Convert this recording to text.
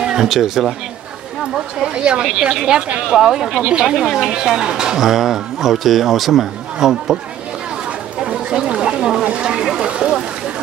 Anh chơi xí là. À, ao chơi ao xí mà, ao bốc.